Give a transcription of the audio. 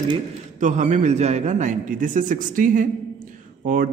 तो हमें मिल जाएगा 90। This is 60 है और।